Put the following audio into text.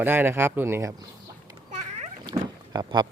ได้นะครับรุ่นนี้ครับ ครับพับ